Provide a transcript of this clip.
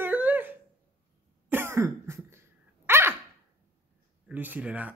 Ah! Lucie, là.